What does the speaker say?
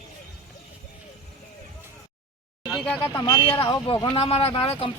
કાકા, તમારી યાર આવો ભોગો ના મારા. મારે.